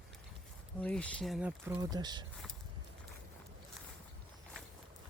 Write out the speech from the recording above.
Лишня на продаж.